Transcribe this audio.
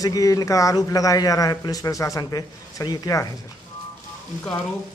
जैसे कि इनका आरोप लगाया जा रहा है पुलिस प्रशासन पे, सर ये क्या है सर? इनका आरोप।